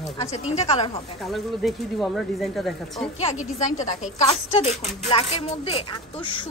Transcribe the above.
আচ্ছা, তিনটা কালার হবে। কালারগুলো দেখিয়ে দিব আমরা, ডিজাইনটা দেখাচ্ছি। ওকে, আগে ডিজাইনটা দেখাই। কাজটা দেখুন, ব্ল্যাক এর মধ্যে এত।